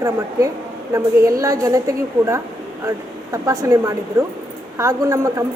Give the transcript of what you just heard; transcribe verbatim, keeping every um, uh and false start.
ಕಾರ್ಯಕ್ರಮಕ್ಕೆ ನಮಗೆ ಎಲ್ಲ ಜನತೆಗೂ ಕೂಡ ಆ, ತಪಾಸಣೆ ಮಾಡಿದರು ಹಾಗೂ ನಮ್ಮ.